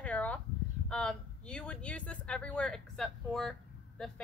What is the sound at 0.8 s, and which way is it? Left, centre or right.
Speech, centre.